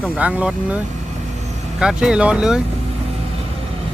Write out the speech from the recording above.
ตรงกลางรถเลย คาเซ่รถเลย